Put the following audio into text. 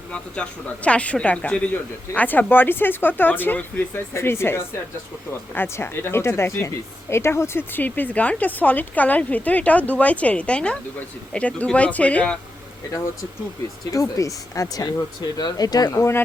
মাত্র 400 টাকা। 400 টাকা। চেরি জর্জেট, ঠিক আছে? আচ্ছা, বডি সাইজ কত আছে? বডি হবে free size, free size। আছে, অ্যাডজাস্ট করতে পারবে। আচ্ছা, এটা দেখেন, এটা হচ্ছে three piece gown, এটা সলিড কালার ভিতর, এটাও দুবাই চেরি, তাই না? Dubai cherry. এটা দুবাই চেরি। এটা হচ্ছে টু পিস, ঠিক আছে? টু পিস, আচ্ছা। এই হচ্ছে এটার ওড়না। এটার ওড়না।